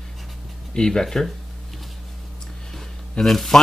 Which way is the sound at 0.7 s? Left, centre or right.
Centre.